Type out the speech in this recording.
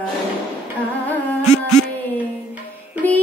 आए।